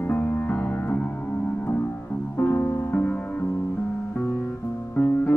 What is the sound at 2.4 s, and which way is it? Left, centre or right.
Music, left.